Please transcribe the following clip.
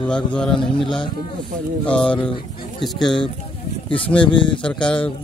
विभाग द्वारा नहीं मिला है और इसमें भी सरकार।